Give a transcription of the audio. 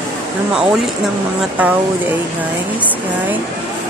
Na mauli ng mga tao di ay guys, kay.